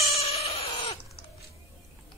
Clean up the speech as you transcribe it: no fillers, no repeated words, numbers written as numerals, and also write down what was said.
(no speech)